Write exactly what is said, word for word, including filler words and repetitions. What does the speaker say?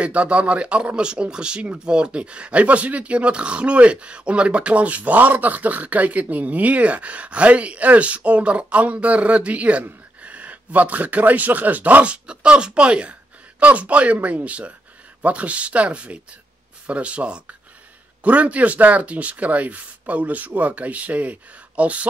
Het dat daar na die armes omgesien moet word nie. Hy was nie net een wat geglo het om na die beklanswaardigde gekyk het nie. Nee, hy is onder andere die een wat gekruisig is. Daar's daar's baie. Daar's baie mense wat gesterf het vir 'n saak. Korintiërs dertien skryf Paulus ook. Hy sê al